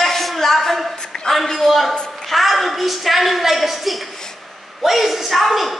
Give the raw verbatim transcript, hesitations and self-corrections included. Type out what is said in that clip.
Reaction will happen and your hair will be standing like a stick. Why is this happening?